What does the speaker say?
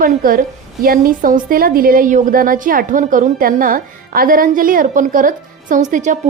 बनकर यांनी संस्थेला दिलेल्या योगदानाची आठवण करून त्यांना आदरांजली अर्पण करत संस्थेच्या.